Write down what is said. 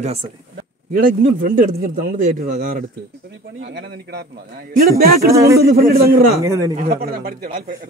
ഇവിടെ ഇങ്ങോട്ട് ഫ്രണ്ട് എടുത്ത് ഇങ്ങോട്ട് തള്ളത് കയറ്റിടാ കാറെടുത്ത്. ഇവിടെ ബാക്ക് എടുത്ത് കൊണ്ടുവന്ന് ഫ്രണ്ട് എടുത്ത് അങ്ങടാ.